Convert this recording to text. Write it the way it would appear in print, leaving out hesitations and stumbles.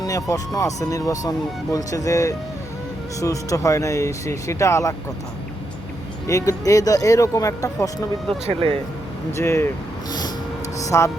নিয়ে প্রশ্ন আছে, নির্বাচন বলছে যে সুষ্ঠু হয় না, সেটা আলাদা কথা। এরকম একটা প্রশ্নবিদ্ধ ছেলে যে সাত।